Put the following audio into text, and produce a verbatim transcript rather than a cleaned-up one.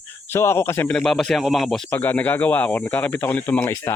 So ako kasi, pinagbabasehan ko mga boss, pag uh, nagagawa ako, nagkakabit ako nito mga.